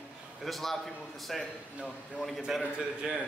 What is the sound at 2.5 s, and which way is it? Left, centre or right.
Speech, centre.